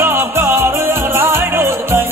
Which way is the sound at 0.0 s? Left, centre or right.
Right.